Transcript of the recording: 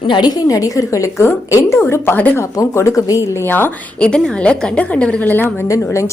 நடிகை நடிகர்களுக்கு எந்த ஒரு பாதுகாப்பும் கொடுக்கவே இல்லையா. இதனால கண்ட கண்டவர்களெல்லாம் வந்து நுழைஞ்சு.